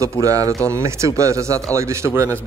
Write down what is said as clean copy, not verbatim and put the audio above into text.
To půjde, já do toho nechci úplně řezat, ale když to bude nezbytné,